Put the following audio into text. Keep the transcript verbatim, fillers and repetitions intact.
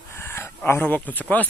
Агроволокно — це класно.